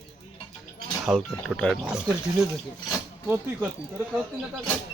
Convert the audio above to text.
হালকা একটু টাইট দাও। কতি কতি তোর কতি না টাকা।